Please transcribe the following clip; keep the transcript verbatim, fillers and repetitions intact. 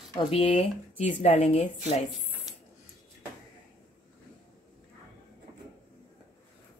अब ये चीज़ डालेंगे स्लाइस।